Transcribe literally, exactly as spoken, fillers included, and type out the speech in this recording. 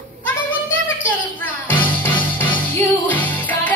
Mama will never get it right. You.